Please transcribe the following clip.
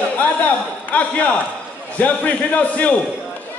Adam Akia, Jeffrey Fidosiu.